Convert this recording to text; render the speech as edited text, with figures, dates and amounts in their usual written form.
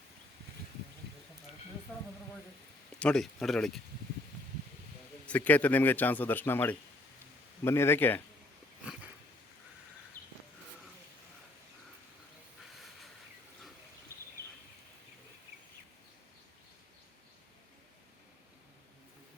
ನೋಡಿ, ನಡ್ರಿ ಒಳಗೆ. ಸಿಕ್ಕೈತೆ ನಿಮಗೆ ಚಾನ್ಸ್, ದರ್ಶನ ಮಾಡಿ ಬನ್ನಿ. ಅದಕ್ಕೆ.